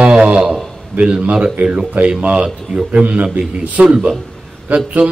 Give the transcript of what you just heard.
Bill मरए लुक़ैमात युक़िमन बिही सुल्बा, कि तुम।